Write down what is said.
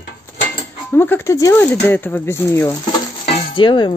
Ну, мы как-то делали до этого без нее. Сделаем.